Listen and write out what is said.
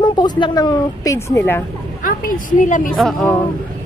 Post lang ng page nila. Ah, page nila mismo. Oo.